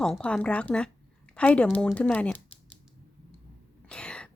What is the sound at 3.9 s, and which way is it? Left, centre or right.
Cough, centre.